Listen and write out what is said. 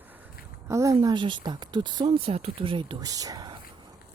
Але в нас же ж так, тут сонце, а тут уже й дощ.